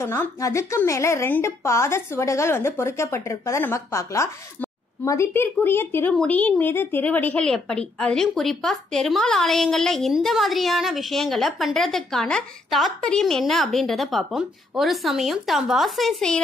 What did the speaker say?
அதுக்கு மேல 2 பாத சுவடுகள் வந்து பொறிக்கப்பட்டிருப்பதை நமக்கு பார்க்கலாம். மதிப்பிற்குரிய திருமுடியின் மீது திருவடிகள் எப்படி, அதுலயும் குறிப்பா பெருமாள் ஆலயங்கள்ல இந்த மாதிரியான விஷயங்களை பண்றதுக்கான தாத்பரியம் என்ன அப்படின்றத பார்ப்போம். ஒரு சமயம் தாம் வாசம் செய்யற